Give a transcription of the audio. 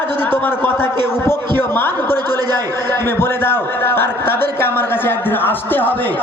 যদি তোমার কথাকে উপক্ষীয় মান করে চলে যায়, তুমি বলে দাও তাদেরকে আমার কাছে একদিন আসতে হবে।